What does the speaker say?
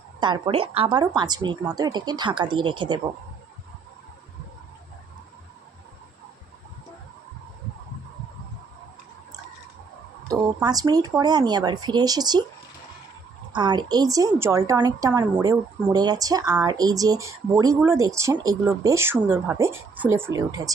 তারপরে আবারও 5 মিনিট মতো এটাকে ঢাকা দিয়ে রেখে দেব। তো 5 মিনিট পরে আমি আবার ফিরে এসেছি। আর এই যে জলটা অনেকটা আমার মরে গেছে, আর এই যে বড়িগুলো দেখছেন এগুলো বেশ সুন্দরভাবে ফুলে ফুলে উঠেছে।